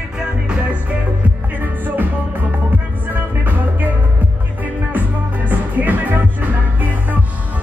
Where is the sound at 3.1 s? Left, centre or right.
Right.